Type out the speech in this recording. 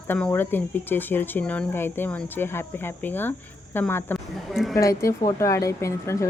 అత్తమ్మ కూడా తినిపించేసారు చిన్నోనికి అయితే మంచిగా హ్యాపీ హ్యాపీగా. ఇట్లా మా అత్తమ్మ ఇక్కడైతే ఫోటో యాడ్ అయిపోయింది ఫ్రెండ్స్.